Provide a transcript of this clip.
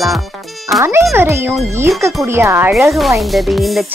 அனைவரையும் ஈர்க்கக்கூடிய அழகு வாய்ந்தது இந்த.